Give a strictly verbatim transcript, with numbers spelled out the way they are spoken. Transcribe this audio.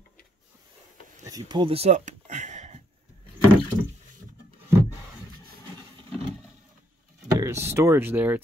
If you pull this up, there's storage there.